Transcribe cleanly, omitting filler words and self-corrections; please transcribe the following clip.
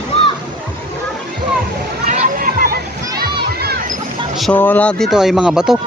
So lahat dito ay mga bato.